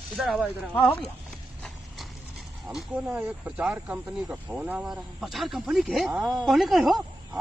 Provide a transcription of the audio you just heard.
इधर आवा, इधर आवा। हाँ हो भैया। हमको ना एक प्रचार कंपनी का फोन आवा रहा। प्रचार कंपनी के? हाँ। कौन कहे हो?